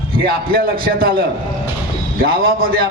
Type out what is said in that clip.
हे आपल्या लक्षात आलं. गावामध्ये.